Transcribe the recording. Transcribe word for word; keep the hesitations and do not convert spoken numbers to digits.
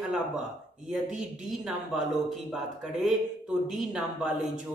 अलावा यदि डी नाम वालों की बात करें तो डी नाम वाले जो।